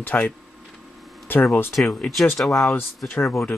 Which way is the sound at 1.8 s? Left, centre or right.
Centre.